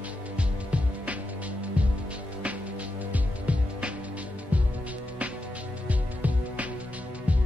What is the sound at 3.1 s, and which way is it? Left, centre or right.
Music, right.